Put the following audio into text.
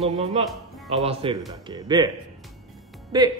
のまま合わせるだけで、